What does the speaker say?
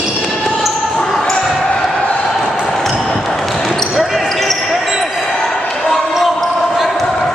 There it is, get it, there it is.